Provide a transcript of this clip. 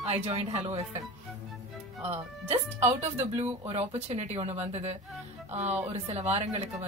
I joined Hello FM. Just out of the blue ஒரு opportunity ஒன்று வந்தது. ஒரு சில வாரங்களுக்கு.